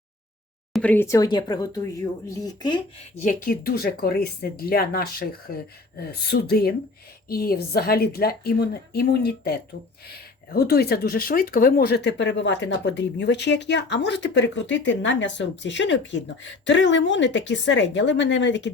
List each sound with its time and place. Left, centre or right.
0.7 s speech: centre
3.2 s a woman's voice: left